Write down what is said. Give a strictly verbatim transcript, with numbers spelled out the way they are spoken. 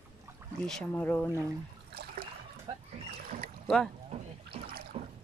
Di siya marunong. Wah.